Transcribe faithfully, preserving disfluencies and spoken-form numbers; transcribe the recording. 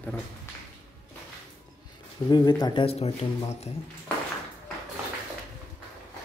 तरफ। ये भी with attach toilet and bath है।